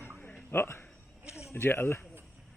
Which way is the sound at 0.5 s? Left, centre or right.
Left.